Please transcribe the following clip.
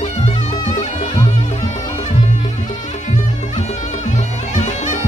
(no speech)